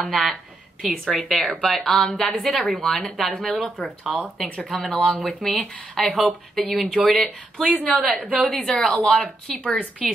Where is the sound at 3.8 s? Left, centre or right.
Left.